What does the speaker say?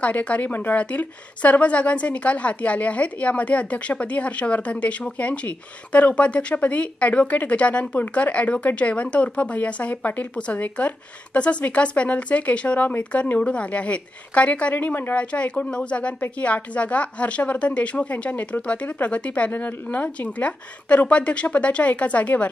कार्यकारी मंडळातील सर्व जागांचे निकाल हाती आले आहेत. यामध्ये अध्यक्षपदी हर्षवर्धन देशमुख यांची तर उपाध्यक्षपदी ॲडव्होकेट गजानन पुंडकर, ॲडव्होकेट जयवंत उर्फ भैयासाहेब पाटील पुसदेकर तसंच विकास पॅनलचे केशवराव मेतकर निवडून आले आहेत. कार्यकारिणी मंडळाच्या एकूण 9 जागांपैकी 8 जागा हर्षवर्धन देशमुख यांच्या नेतृत्वातील प्रगती पॅनलनं जिंकल्या, तर उपाध्यक्षपदाच्या एका जागेवर.